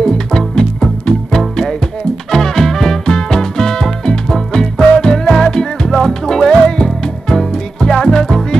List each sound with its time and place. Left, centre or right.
0.0 s music: centre
2.3 s music: centre